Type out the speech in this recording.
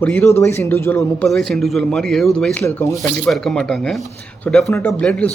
ஒரு 20 வயசு இண்டிவிஜுவல், ஒரு 30 வயசு இண்டிவிஜுவல் மாதிரி 70 வயசில் இருக்கவங்க கண்டிப்பாக இருக்க மாட்டாங்க. ஸோ டெஃபினட்டாக பிளட்.